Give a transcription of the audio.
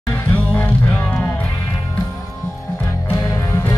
Go, go.